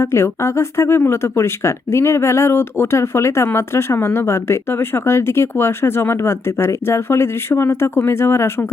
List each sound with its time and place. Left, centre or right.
0.0 s speech: left